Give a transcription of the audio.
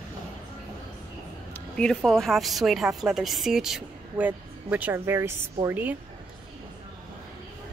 Beautiful half suede, half leather seats, which are very sporty.